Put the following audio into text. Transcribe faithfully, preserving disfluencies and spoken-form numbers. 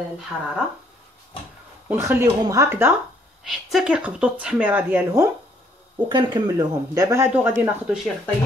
الحرارة ونخليهم هكذا حتى كيقبطوا التحميره ديالهم وكنكملوهم. دابا هادو غادي ناخذوا شي غطيه.